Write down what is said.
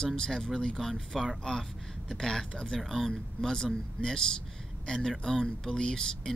Muslims have really gone far off the path of their own Muslimness and their own beliefs in